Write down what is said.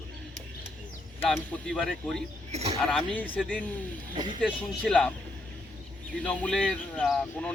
এটা আমি প্রতিবারে করি। আর আমি সেদিন টিভিতে শুনছিলাম তৃণমূলের কোনো